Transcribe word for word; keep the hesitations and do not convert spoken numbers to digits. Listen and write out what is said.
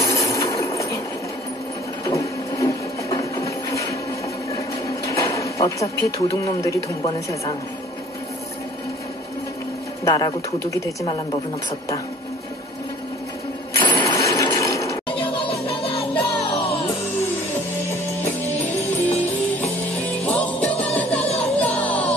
어차피 도둑놈들이 돈 버는 세상. 나라고 도둑이 되지 말란 법은 없었다.